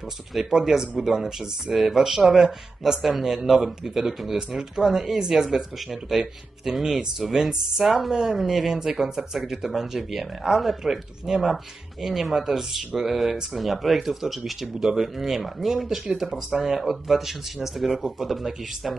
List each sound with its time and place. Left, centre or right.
0.3 s speech: centre